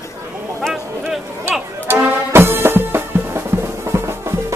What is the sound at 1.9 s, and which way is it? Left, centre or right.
Music, right.